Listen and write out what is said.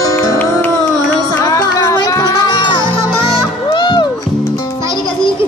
Oh, orang Sabah, orang Sabah. Saya dekat sini.